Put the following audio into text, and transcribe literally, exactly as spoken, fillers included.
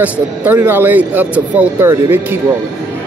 That's the thirty dollar eight up to four thirty. They keep rolling.